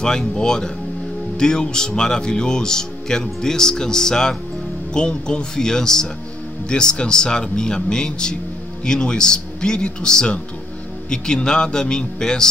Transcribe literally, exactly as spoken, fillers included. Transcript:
Vá embora. Deus maravilhoso, quero descansar com confiança, descansar minha mente e no Espírito Santo, e que nada me impeça.